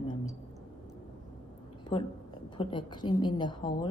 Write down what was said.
Mommy. Put the cream in the hole.